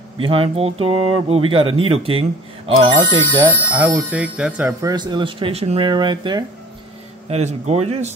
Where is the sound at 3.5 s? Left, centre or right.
Centre; by 8.1 s right.